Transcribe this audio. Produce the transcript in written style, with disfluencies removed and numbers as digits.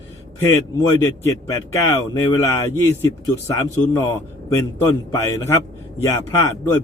เพจมวยเด็ด 789 ในเวลา 20.30 น เป็นต้นไปนะครับ อย่าพลาดด้วย